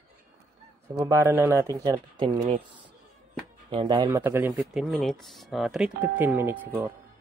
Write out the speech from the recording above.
So, babaran lang natin siya ng 15 minutes. Yan, dahil matagal yung 15 minutes, 3 to 15 minutes siguro.